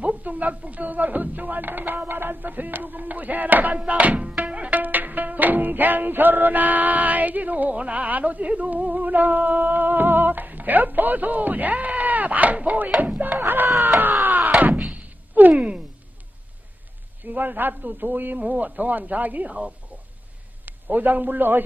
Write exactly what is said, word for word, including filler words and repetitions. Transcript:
목동각 북서가 효충안서 나발안서 퇴무금구세라반사 동생결혼아이지노나 노지노나 대포소재 방포 일상하라. 뿡! 신관사또 도임후 동안 자기 없고 고장불러.